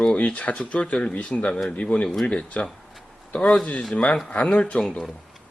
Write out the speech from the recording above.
이 좌측 쫄대를 미신다면 리본이 울겠죠. 떨어지지만 않을 정도로.